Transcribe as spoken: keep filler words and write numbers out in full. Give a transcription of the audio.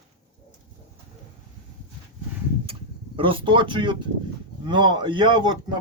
Розточують. Но я от на.